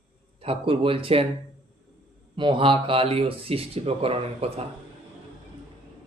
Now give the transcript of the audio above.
ঠাকুর বলছেন মহাকালীয় সৃষ্টি প্রকরণের কথা।